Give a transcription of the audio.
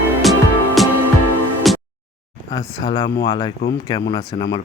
আসসালামু আলাইকুম, কেমন আছেন আমার?